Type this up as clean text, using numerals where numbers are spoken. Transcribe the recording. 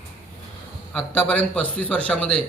आत्तापर्यंत 35 वर्षामध्ये.